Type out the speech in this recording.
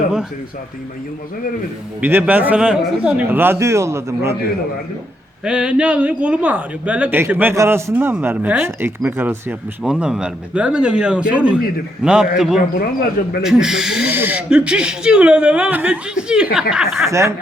Bu? Senin saatini ben Yılmaz'a veremedim. Bir de ben sana radyo yolladım, radyo. Radyoyu da verdim. Ne yapayım, kolum ağrıyor. Böyle Ekmek arasından vermedi. He? Ekmek arası yapmıştım. Ondan mı vermedi? Vermedi yani sorun. Kendim yedim. Ne yaptı bu? Ekmeği buna mı vereceğim? Ben ekmek bulmadım. Ne kişi ulan lan, ne kişi. Sen.